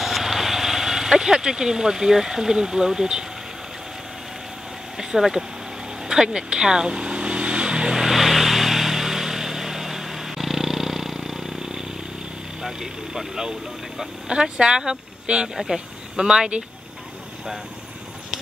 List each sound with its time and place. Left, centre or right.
0.0 s speech: centre
4.9 s speech: centre
6.0 s vehicle: centre
7.9 s vehicle: centre
12.6 s speech: centre
15.5 s speech: centre